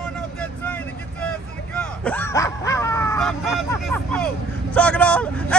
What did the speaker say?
Off that train and get your ass in the car. Stop dodging this smoke. Talking all.